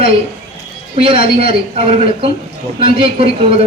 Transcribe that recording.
உயர் அதிகாரி அவர்களுக்கும் நன்றியை கூறிக்கொள்வது.